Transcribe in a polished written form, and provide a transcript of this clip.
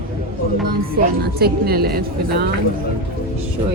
Ondan sonra tekneler falan. Şöyle.